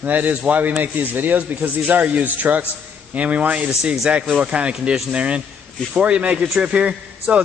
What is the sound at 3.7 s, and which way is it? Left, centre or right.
A man's voice, centre.